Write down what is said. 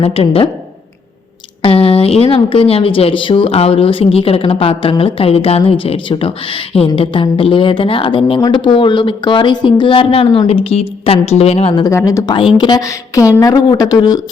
വന്നിട്ടുണ്ട്. ഇനി നമുക്ക് ഞാൻ വിചാരിച്ചു ആ ഒരു സിങ്കി കിടക്കുന്ന പാത്രങ്ങൾ കഴുകാമെന്ന് വിചാരിച്ചു കേട്ടോ. എന്റെ തണ്ടൽ വേദന അതെന്നെ കൊണ്ട് പോവുള്ളൂ. മിക്കവാറും ഈ സിങ്ക് കാരനാണെന്നുകൊണ്ട് എനിക്ക് ഈ തണ്ടൽ വേദന വന്നത്. കാരണം ഇത് ഭയങ്കര കിണർ കൂട്ടത്തൊരു